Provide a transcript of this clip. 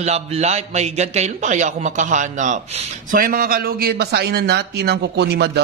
Love life. My God, kailan pa kaya ako makahanap? So ayun mga kalugit, basahin na natin ang kuko ni Madam.